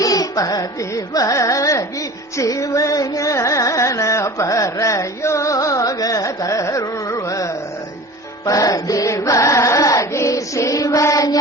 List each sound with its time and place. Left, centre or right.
0.0 s carnatic music: left
8.4 s chant: left
9.4 s music: left